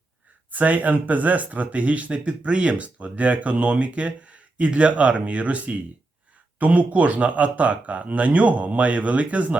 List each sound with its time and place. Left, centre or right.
0.5 s speech: right